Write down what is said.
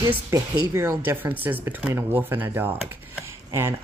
Behavioral differences between a wolf and a dog. And